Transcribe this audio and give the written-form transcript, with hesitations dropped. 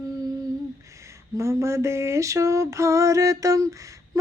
మమ దేశో భారతం.